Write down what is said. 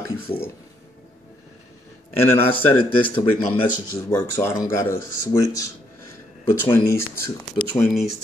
IP4. And then I set it this to make my messages work so I don't gotta switch between these two.